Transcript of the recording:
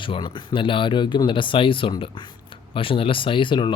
പശുവാണ്. നല്ല ആരോഗ്യം, നല്ല സൈസുണ്ട്. പശു നല്ല സൈസിലുള്ള.